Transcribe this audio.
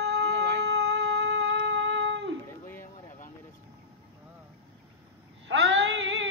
حي.